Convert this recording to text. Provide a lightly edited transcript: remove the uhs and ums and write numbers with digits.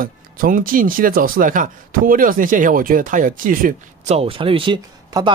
从近期的走势来看，突破60天线以后，我觉得它有继续走强的预期，它大。